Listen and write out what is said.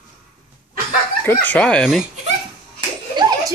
Good try, Emmy.